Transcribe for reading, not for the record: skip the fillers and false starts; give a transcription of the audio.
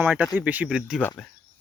সময়টাতেই বেশি বৃদ্ধি পাবে।